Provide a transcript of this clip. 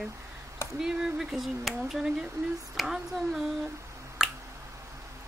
Justin Bieber, because you know I'm trying to get new songs on that.